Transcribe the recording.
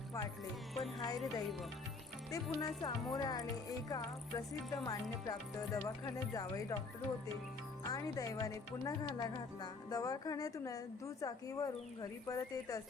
वाटले, पण हाय रे दैव, ते पुन्हा सामोरे आले. एका प्रसिद्ध मान्यप्राप्त दवाखान्यात जावई डॉक्टर होते आणि दैवाने पुन्हा घाला घातला. दवाखान्यातून दुचाकीवरून घरी परत येत.